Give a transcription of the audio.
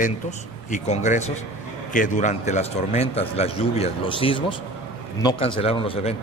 Eventos y congresos que durante las tormentas, las lluvias, los sismos, no cancelaron los eventos.